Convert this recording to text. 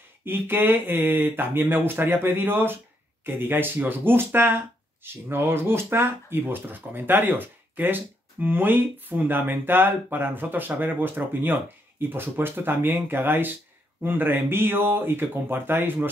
Y que también me gustaría pediros que digáis si os gusta, si no os gusta y vuestros comentarios, que es muy fundamental para nosotros saber vuestra opinión. Y por supuesto también que hagáis un reenvío y que compartáis.